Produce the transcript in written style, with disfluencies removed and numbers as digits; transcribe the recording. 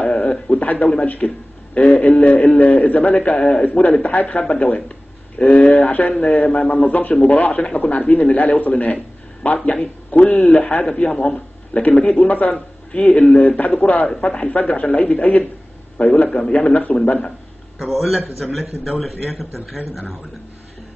والاتحاد الدولي ما قالش كده. الزمالك اسمه ده الاتحاد خبى الجواب عشان ما ننظمش المباراة، عشان إحنا كنا عارفين ان الأهلي هيوصل للنهائي. يعني كل حاجة فيها مؤامرة. لكن لما تيجي تقول مثلا في الاتحاد الكره اتفتح الفجر عشان اللعيب يتأيد، فيقول لك يعمل نفسه من بنها. طب أقول لك زملكه الدولة في إيه يا كابتن خالد؟ أنا هقول لك.